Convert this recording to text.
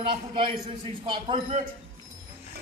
Apple Day, so it seems quite appropriate.